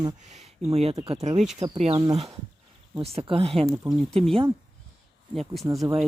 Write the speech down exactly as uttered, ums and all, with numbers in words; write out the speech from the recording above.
І моя така травичка пряна. Ось така, я не пам'ятаю, тим'ян якось називається.